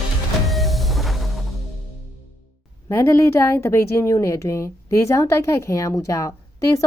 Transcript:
မန္တလေးတိုင်းသပိတ်ကျင်းမြို့နယ်အတွင်းလေကြောင်းတိုက်ခိုက်ခံရမှုကြောင့်သေဆ